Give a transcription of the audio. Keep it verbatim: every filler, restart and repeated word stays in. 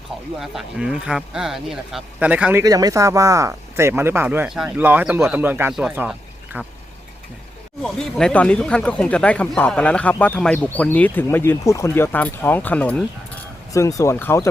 ขออยู่อาศัย อืมครับ อ่านี่แหละครับ แต่ในครั้งนี้ก็ยังไม่ทราบว่าเสพมาหรือเปล่าด้วย ใช่ รอให้ตำรวจดำเนินการตรวจสอบครับ ในตอนนี้ทุกท่านก็คงจะได้คำตอบกันแล้วนะครับ ว่าทำไมบุคคลนี้ถึงมายืนพูดคนเดียวตามท้องถนน ซึ่งส่วนเขาจะ